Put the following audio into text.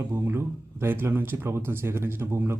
భూములు, రైతుల నుంచి ప్రభుత్వం సేకరించిన భూములకు.